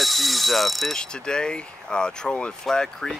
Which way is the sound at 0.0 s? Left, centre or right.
Centre.